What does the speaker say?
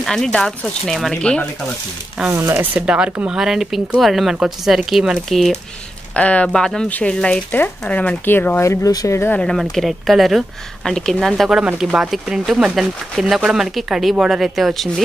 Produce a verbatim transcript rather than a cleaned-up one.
అన్ని డార్క్స్ వచ్చినాయి మనకి. మటాలి కలర్స్ ఇవి. అవును, ఎస్, డార్క్ మహారాణి పింక్, అలానే మనకు వచ్చేసరికి మనకి ఆ, బాదం షేడ్ లైట్, అలానే మనకి royal blue shade, అలానే మనకి red colour. And కింద అంతా కూడా మనకి బాతిక్ ప్రింట్, మధ్య కింద కూడా మనకి కడీ బార్డర్ అయితే వచ్చింది.